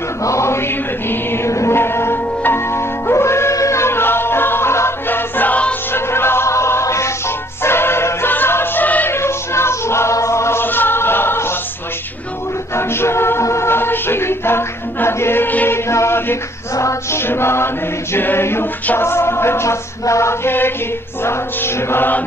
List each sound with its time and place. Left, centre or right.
0.2 s mantra: left
1.5 s music: left
1.8 s music: left
9.1 s music: left
10.1 s chant: left
10.6 s music: left
12.7 s music: left
15.9 s chant: left
17.1 s mantra: left
18.1 s choir: left
18.9 s music: left